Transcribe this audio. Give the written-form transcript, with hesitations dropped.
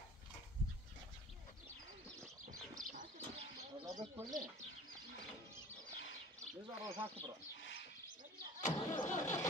بذار روشن که برو.